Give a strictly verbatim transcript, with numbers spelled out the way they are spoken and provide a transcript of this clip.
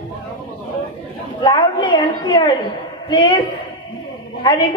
Loudly and clearly, please. I.